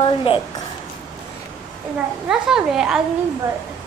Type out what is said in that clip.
Like, it's not very ugly, but.